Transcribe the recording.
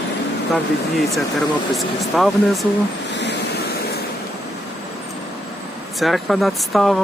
Там видніється Тернопільський став внизу. Церква над ставом.